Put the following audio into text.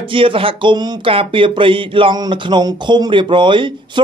ជាសហគមន៍ការពារព្រៃឡង់នៅក្នុងឃុំរៀបរយ។